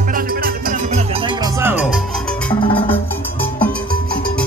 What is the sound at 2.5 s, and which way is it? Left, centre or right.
Music, centre.